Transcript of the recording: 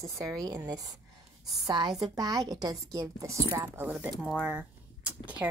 Necessary in this size of bag. It does give the strap a little bit more care.